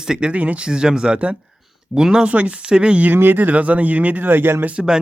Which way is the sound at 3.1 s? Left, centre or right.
Right.